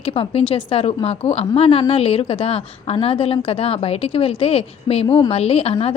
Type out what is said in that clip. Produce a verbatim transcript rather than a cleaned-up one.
పంపించేస్తారు. మాకు అమ్మా నాన్న లేరు కదా, అనాథలం కదా, బయటికి వెళ్తే మేము మళ్ళీ అనాథ.